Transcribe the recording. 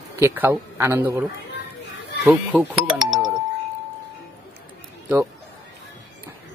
Cake খাও, আনন্দ করো, খুব খুব খুব আনন্দ করো। তো।